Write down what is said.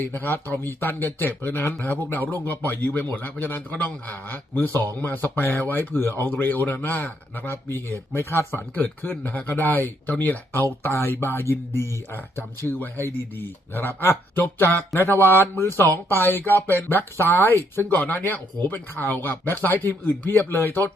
นะครับทอมฮีตันก็เจ็บเพราะฉะนั้นนะครับพวกดาวรุ่งก็ปล่อยยืมไปหมดแล้ว เพราะฉะนั้นก็ต้องหามือ 2 มา spare ไว้เผื่อองเดรโอนาน่านะครับมีเหตุไม่คาดฝันเกิดขึ้นนะฮะก็ได้เจ้านี่แหละเอาตายบายินดีอ่ะจำชื่อไว้ให้ดีๆนะครับอ่ะจบจากนายทวารมือ 2 ไปก็เป็นแบ็กซ้าย ซึ่งก่อนหน้านี้โอ้โหเป็นข่าวกับแบ็กซ้ายทีมอื่นเพียบเลยโทษ